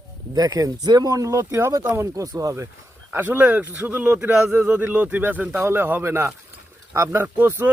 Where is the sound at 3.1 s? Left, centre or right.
Right.